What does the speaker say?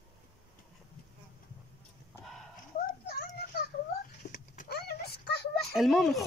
المهم.